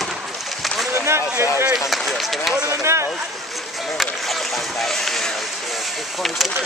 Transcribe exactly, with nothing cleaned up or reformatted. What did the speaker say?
Go to the net, J J. Go to the net. I remember a couple times I was here.